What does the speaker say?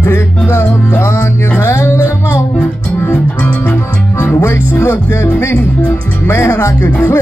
Picked up the onions and lemon. The way she looked at me, man, I could clear.